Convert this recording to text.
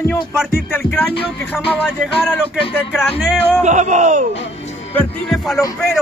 Partirte el cráneo que jamás va a llegar a lo que te craneo. ¿Cómo? Vertible falopero.